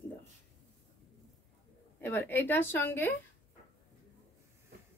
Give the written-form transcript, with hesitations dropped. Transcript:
এবার এটার সঙ্গে।